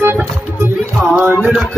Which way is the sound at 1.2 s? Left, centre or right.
Right.